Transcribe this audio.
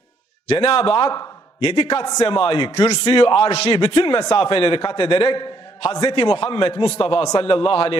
Cenab-ı Hak yedi kat semayı, kürsüyü, arşi, bütün mesafeleri kat ederek Hazreti Muhammed Mustafa sallallahu aleyhi